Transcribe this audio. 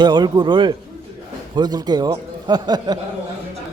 제 얼굴을 보여드릴게요.